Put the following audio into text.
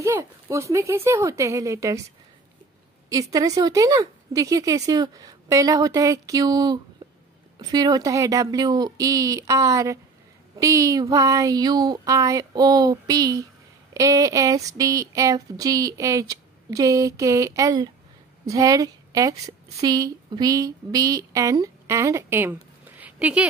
है, उसमें कैसे होते हैं लेटर्स, इस तरह से होते हैं ना। देखिए कैसे, पहला होता है Q, फिर होता है W E R T Y U I O P A S D F G H J K L Z X C V B N and M। ठीक है।